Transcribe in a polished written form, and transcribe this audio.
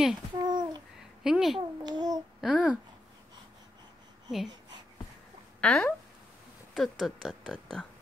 응애. 응. 예. 앙? 또, 또, 또, 또, 또.